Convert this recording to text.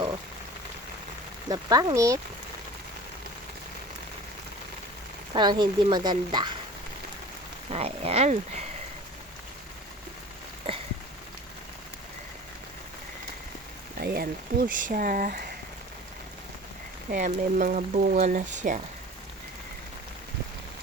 Napangit. Parang hindi maganda. Ayan. Ayan po siya. Kaya may mga bunga na siya.